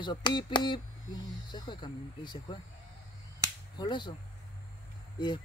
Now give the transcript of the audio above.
Hizo pip, pip, y se fue caminando, y se fue. Solo eso. Y